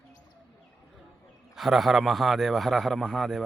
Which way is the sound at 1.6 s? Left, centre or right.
Centre.